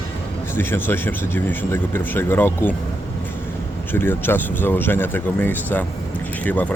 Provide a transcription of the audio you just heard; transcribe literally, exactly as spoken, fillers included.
Z tysiąc osiemset dziewięćdziesiątego pierwszego roku, czyli od czasów założenia tego miejsca, jakiś chyba.